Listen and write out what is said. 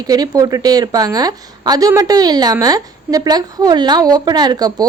அடிக்கடி போட்டுகிட்டே இருப்பாங்க. அது மட்டும் இல்லாமல் இந்த ப்ளக் ஹோல்லாம் ஓப்பனாக இருக்கப்போ.